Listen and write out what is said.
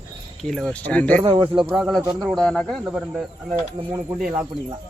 கீழே ஒரு ஸ்டாண்டு. திறந்த ஒரு சில புறாக்களை திறந்துடக்கூடாதுனாக்கா இந்த பாரு, இந்த 3 குண்டியை லாக் பண்ணிக்கலாம்.